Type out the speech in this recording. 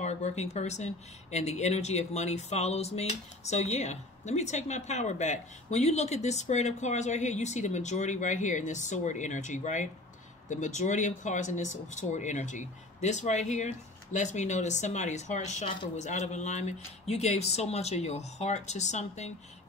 Hardworking person, and the energy of money follows me. So yeah, let me take my power back. When you look at this spread of cards right here, you see the majority right here in this sword energy, right? The majority of cards in this sword energy. This right here lets me know that somebody's heart chakra was out of alignment. You gave so much of your heart to something.